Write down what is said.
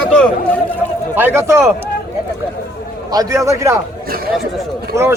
কত? ভাই কত? আর 2000 কিরা? 15।